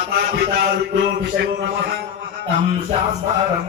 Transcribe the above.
పితా రుద్రో విషయో నమః తం శాస్తారం.